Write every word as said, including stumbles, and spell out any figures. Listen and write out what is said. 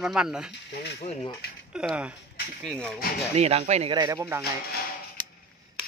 มันๆนะ ยังพื้นเนาะ เออ ปิ้งเอา นี่ดังไฟนี่ก็ได้แล้วผมดังให้